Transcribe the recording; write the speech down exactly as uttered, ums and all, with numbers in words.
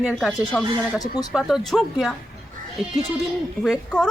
এর কাছে, সংবিধানের কাছে পুষ্পা তো ঝুঁক গিয়া। এই কিছুদিন ওয়েট করো।